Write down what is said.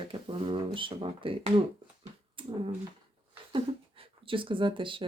Як я планую вишивати. Ну, хочу сказати, що